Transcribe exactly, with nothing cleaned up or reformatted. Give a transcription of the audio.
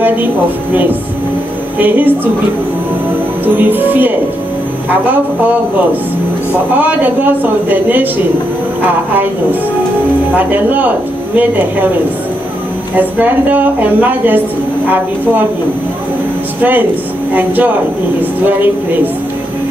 Worthy of praise. He is to be to be feared above all gods, for all the gods of the nation are idols. But the Lord made the heavens. Splendor and majesty are before him, strength and joy in his dwelling place.